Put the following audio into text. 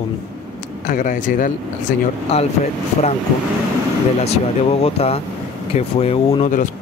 Agradecer al señor Alfred Franco de la ciudad de Bogotá, que fue uno de los